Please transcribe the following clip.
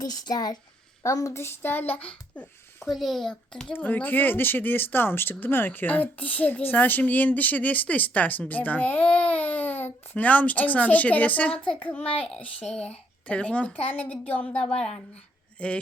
Dişler. Ben bu dişlerle kolye yaptıracağım. Ondan sonra- Öykü'ye diş hediyesi de almıştık, değil mi Öykü? Evet, diş hediyesi. Sen şimdi yeni diş hediyesi de istersin bizden. Evet. Ne almıştık sana diş hediyesi? Telefona takılma şeyi. Telefon. Bir tane videomda var anne.